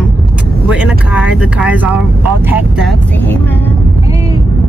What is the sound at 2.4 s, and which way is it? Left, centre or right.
Speech, centre.